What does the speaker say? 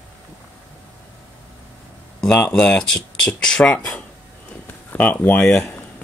That there to trap that wire.